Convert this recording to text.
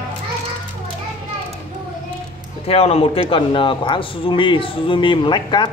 Tiếp theo là một cây cần của hãng Suzumi, Suzumi Black Cat.